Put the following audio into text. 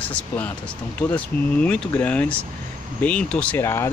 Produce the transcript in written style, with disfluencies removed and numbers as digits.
Essas plantas estão todas muito grandes, bem entorceradas.